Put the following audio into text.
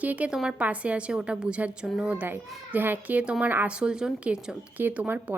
কে কে তোমার পাশে আছে ওটা বোঝার জন্যও দেয় যে হ্যাঁ, কে তোমার আসলজন, কে কে তোমার।